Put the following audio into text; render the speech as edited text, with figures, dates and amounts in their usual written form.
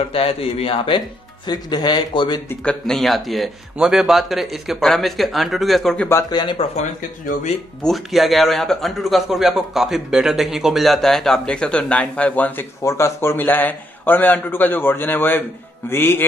करता है, तो ये भी यहाँ पे फिक्स्ड है, कोई भी दिक्कत नहीं आती है। वहीं पे बात करें इसके पर हम इसके AnTuTu के स्कोर की बात करें, यानी परफॉर्मेंस के जो भी बूस्ट किया गया है, और यहाँ पे AnTuTu का स्कोर भी आपको काफी बेटर देखने को मिल जाता है। तो आप देख सकते हो 95164 का स्कोर मिला है। और मैं AnTuTu का जो वर्जन है वो है।